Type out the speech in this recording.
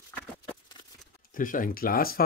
Das ist ein Glasfaser.